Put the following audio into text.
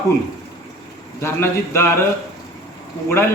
धरणाची दारं उघडायला.